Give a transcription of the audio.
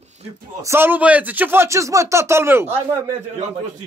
Salut, băieți, ce faceți, mă, tatăl meu? Hai, mă, merge.